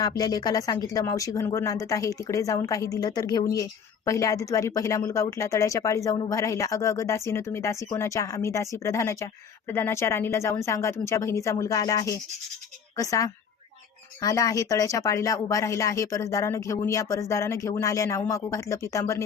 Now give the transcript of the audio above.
आपल्या लेकाला सांगितलं, मावशी घनघोर नांदत आहे, तिकडे जाऊन काही दिलं तर घेऊन ये. पहिल्या आदितवारी पहिला मुलगा उठला. तळ्याच्या पाळी जाऊन उभा राहिला. अगं अगं दासीनं, तुम्ही दासी कोणाच्या? आम्ही दासी प्रधानाच्या. प्रधानाच्या राणीला जाऊन सांगा, तुमच्या बहिणीचा मुलगा आला आहे. कसा आला आहे? तळ्याच्या पाळीला उभा राहिला आहे. परसदारानं घेऊन या. परसदारानं घेऊन आल्या. नाहू माकू घातलं, पितांबर.